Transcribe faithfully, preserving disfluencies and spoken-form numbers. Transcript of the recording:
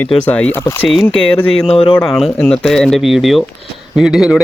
ആയി. അപ്പോൾ chain care ചെയ്യുന്നവരോടാണ് ഇന്നത്തെ എന്റെ വീഡിയോ വീഡിയോയിലൂടെ.